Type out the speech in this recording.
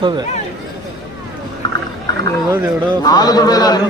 4000.